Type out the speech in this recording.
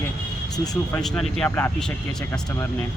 શું શું ફંક્શનાલિટી આપણે આપી શકીએ છીએ કસ્ટમરને.